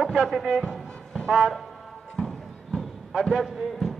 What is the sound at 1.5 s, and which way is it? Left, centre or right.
Music, centre.